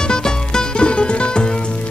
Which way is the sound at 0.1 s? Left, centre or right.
Centre.